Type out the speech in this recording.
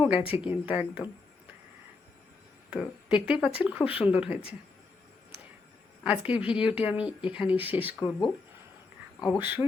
গেছে কিন্তু একদম। তো দেখতেই পাচ্ছেন খুব সুন্দর হয়েছে। আজকের ভিডিওটি আমি এখানেই শেষ করব। অবশ্যই।